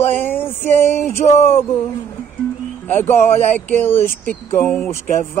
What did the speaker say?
Violência em jogo, agora é que eles picam os cavalos.